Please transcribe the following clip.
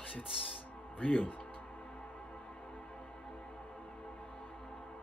It's real.